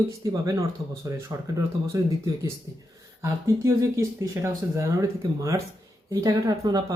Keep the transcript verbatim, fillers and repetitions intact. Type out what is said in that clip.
কিস্তি পাবেন অর্থ বছরে, সরকারি অর্থ বছরের দ্বিতীয় কিস্তি। আর তৃতীয় যে কিস্তি সেটা হচ্ছে জানুয়ারি থেকে মার্চ, এই টাকাটা আপনারা।